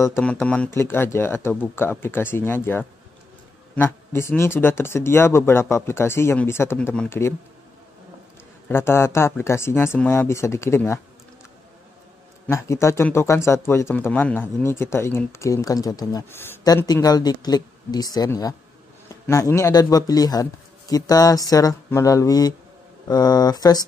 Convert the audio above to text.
Teman-teman klik aja atau buka aplikasinya aja. Nah, di sini sudah tersedia beberapa aplikasi yang bisa teman-teman kirim. Rata-rata aplikasinya semuanya bisa dikirim ya. Nah, kita contohkan satu aja teman-teman. Nah, ini kita ingin kirimkan contohnya. Dan tinggal diklik di send ya. Nah, ini ada dua pilihan. Kita share melalui face.